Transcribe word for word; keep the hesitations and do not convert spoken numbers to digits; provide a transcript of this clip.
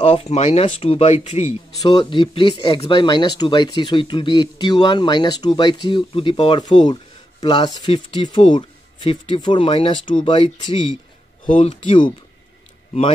Of minus two by three. So replace x by minus two by three. So it will be eighty-one minus two by three to the power four plus fifty-four, fifty-four minus two by three whole cube.